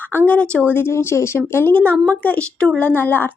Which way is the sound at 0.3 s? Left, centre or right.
Centre.